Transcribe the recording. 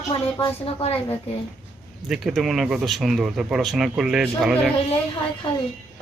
মানে পড়াশোনা করাইবে কে? দেখে তো মনে হয় কত সুন্দর, তো পড়াশোনা করলে ভালো যায়। সুন্দর হইলেই হয় খালি।